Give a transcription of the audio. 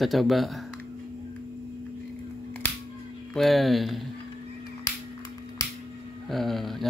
Kita coba. Weh.